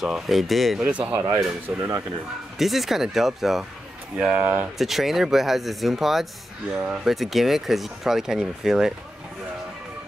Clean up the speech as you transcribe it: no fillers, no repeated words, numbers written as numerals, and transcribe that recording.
Off. They did. But it's a hot item, so they're not gonna. This is kind of dope though. Yeah. It's a trainer, but it has the Zoom pods. Yeah. But it's a gimmick because you probably can't even feel it. Yeah.